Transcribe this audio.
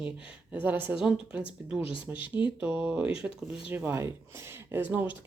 Зараз сезон, то, в принципі, дуже смачні, то і швидко дозрівають. Знову ж таки,